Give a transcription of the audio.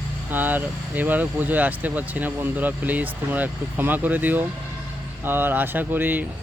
আর এবারও পুজোয় আসতে পারছি না বন্ধুরা, প্লিজ তোমরা একটু ক্ষমা করে দিও। আর আশা করি।